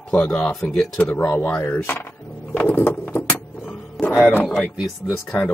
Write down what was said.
plug off and get to the raw wires. I don't like this kind of